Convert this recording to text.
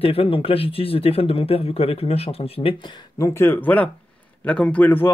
Téléphone. Donc là j'utilise le téléphone de mon père vu qu'avec le mien je suis en train de filmer. Donc voilà, là comme vous pouvez le voir.